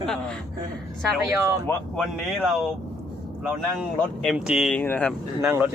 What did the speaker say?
ชาพยอม วันนี้เรานั่งรถ MG นะครับ นั่งรถ